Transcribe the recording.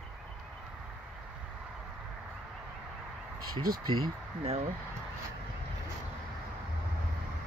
She just pee? No.